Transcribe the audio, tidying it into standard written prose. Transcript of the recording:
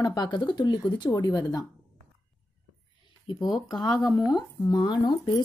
பார்க்கறதுக்கு துள்ளி குதிச்சு ஓடி வருதாம். இப்போ காகமும் மானும்.